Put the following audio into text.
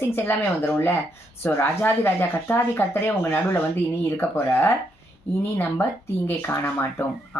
எல்லாமே வந்துடும்ல. ஸோ ராஜாதி ராஜா கர்த்தாதி கர்த்தரே உங்கள் நடுவில் வந்து இனி இருக்க போகிறார். இனி நம்ம தீங்கை காண மாட்டோம்.